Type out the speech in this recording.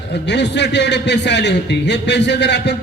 दुरुस्तीसाठी एवढे पैसे आले होते. हे पैसे जर आपण